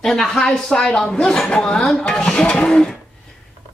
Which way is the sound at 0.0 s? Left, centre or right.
Centre.